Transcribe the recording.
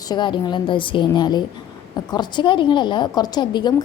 കുറച്ച് കാര്യങ്ങൾ എന്താ വെച്ച് കഴിഞ്ഞാൽ, കുറച്ച് കാര്യങ്ങളല്ല, കുറച്ചധികം.